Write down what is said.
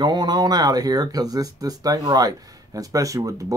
Going on out of here because this ain't right, and especially with the